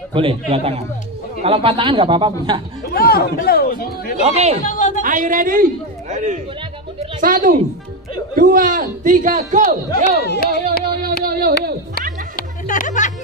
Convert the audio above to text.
Boleh, dua tangan. Kalau empat tangan nggak apa-apa punya. Belum. Oke, are you ready? Ready. Satu, dua, tiga, go! Yo, yo, yo, yo, yo, yo, yo, yo.